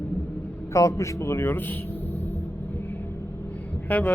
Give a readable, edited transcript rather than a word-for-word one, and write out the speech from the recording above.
Kalkmış bulunuyoruz. Hemen.